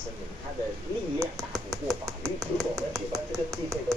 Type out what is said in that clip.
声明，他的力量大不过法律。如果我们举办这个集会的。